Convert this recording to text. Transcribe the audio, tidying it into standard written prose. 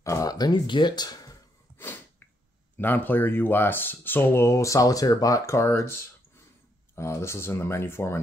Then you get non-player US solo solitaire bot cards. This is in the menu form.